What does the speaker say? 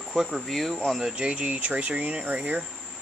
Quick review on the JGE tracer unit right here.